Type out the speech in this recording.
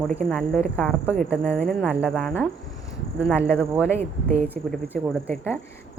മുടിക്ക് നല്ലൊരു കറുപ്പ് കിട്ടുന്നതിനും നല്ലതാണ്. ഇത് നല്ലതുപോലെ തേച്ച് പിടിപ്പിച്ച് കൊടുത്തിട്ട്.